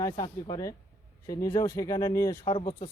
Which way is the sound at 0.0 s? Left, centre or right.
Centre.